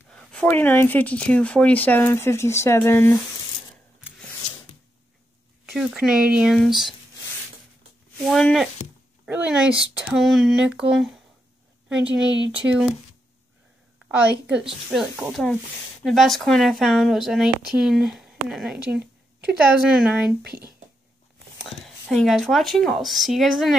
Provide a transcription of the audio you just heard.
49, 52, 47, 57, two Canadians, one really nice tone nickel, 1982. I like it because it's really cool tone. The best coin I found was a 2009 P. Thank you guys for watching. I'll see you guys in the next.